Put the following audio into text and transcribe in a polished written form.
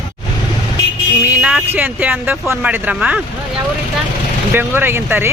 ಮೀನಾಕ್ಷಿ ಅಂತ ಅಂದು ಫೋನ್ ಮಾಡಿದ್ರಮ್ಮ. ಬೆಂಗಳೂರಾಗಿಂತ ರೀ.